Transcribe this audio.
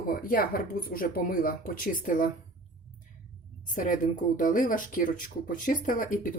Я гарбуз уже помила, почистила, серединку удалила, шкірочку почистила і